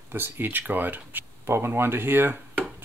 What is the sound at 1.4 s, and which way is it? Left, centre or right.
Speech, right.